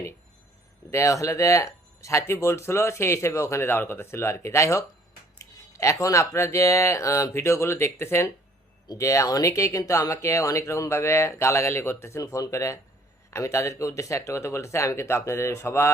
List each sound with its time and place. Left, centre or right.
0.9 s speech: left
3.7 s speech: left
8.9 s speech: left
12.2 s speech: left